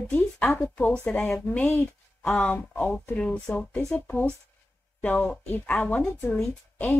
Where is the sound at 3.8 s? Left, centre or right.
Left.